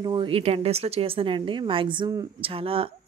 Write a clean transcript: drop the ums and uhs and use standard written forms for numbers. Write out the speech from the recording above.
నేను ఈ 10 డేస్లో చేశానండి. మ్యాక్సిమం చాలా.